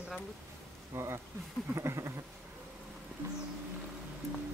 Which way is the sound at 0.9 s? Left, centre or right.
Right.